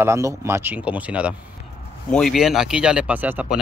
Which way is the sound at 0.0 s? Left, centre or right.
Centre.